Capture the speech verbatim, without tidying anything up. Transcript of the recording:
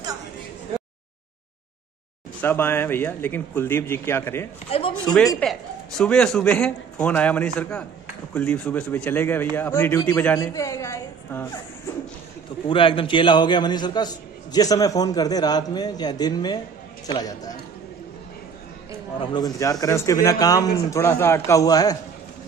सब आए हैं भैया, लेकिन कुलदीप जी क्या करें, सुबह सुबह सुबह फोन आया मनीष सर का, तो कुलदीप सुबह सुबह चले गए भैया अपनी ड्यूटी बजाने। हाँ, तो पूरा एकदम चेला हो गया मनीष सर का। जिस समय फोन कर दे, रात में या दिन में, चला जाता है। और हम लोग इंतजार करें, उसके बिना काम थोड़ा सा अटका हुआ है।